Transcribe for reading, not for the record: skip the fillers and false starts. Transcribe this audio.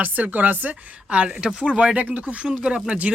Tassel করা আছে। আর এটা ফুল বডিটা কিন্তু খুব সুন্দর করে আপনার জিরো।